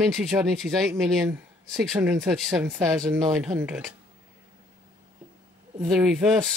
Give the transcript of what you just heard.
Mintage on it is 8,637,900. The reverse